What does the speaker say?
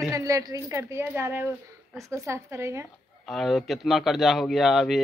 Latrine कर दिया जा रहा है, उसको साफ करेंगे। और कितना कर्जा हो गया अभी?